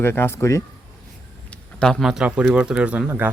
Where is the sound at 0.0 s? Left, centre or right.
Left.